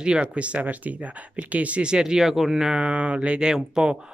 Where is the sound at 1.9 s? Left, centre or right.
Centre.